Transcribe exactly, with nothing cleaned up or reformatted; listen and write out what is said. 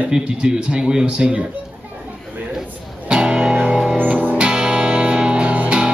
fifty-two, it's Hank Williams Senior